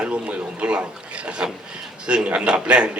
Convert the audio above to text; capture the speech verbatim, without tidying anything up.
ร่วมมือของพวกเรานะครับ ซึ่งอันดับแรก